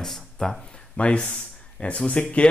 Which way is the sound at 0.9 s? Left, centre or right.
Left.